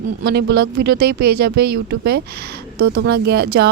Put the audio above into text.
মানে ব্লগ ভিডিওতেই পেয়ে যাবে ইউটিউবে। তো তোমরা যাও।